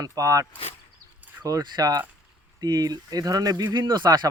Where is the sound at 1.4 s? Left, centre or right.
Right.